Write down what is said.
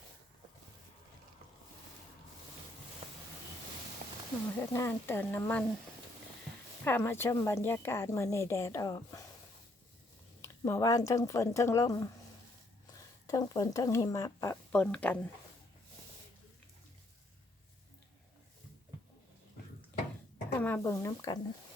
เฮ็ดงานเติมน้ำมัน พามาชมบรรยากาศมื้อนี้แดดออก เมื่อวานทั้งฝนทั้งลม ทั้งฝนทั้งหิมะปะปนกัน พามาเบิ่งนำกัน